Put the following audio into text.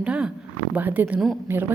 బాధ్యతను.